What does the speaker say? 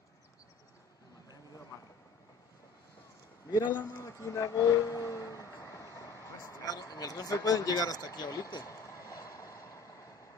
Mira la máquina, vos. Claro, en el Renfe pueden llegar hasta aquí ahorita.